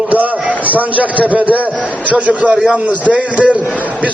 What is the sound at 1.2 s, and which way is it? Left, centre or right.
A man's voice, right.